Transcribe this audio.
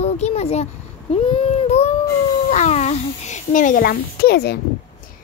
কি মজা। নেমে গেলাম, ঠিক আছে।